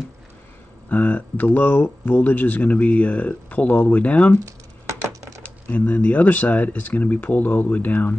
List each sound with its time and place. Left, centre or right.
0.8 s speech: left
4.5 s a sound: right
5.4 s speech: left